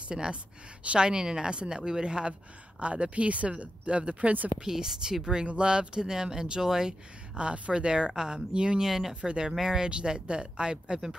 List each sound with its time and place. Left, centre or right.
0.1 s speech: right
4.6 s speech: centre
7.3 s speech: right
8.8 s speech: centre
9.1 s speech: right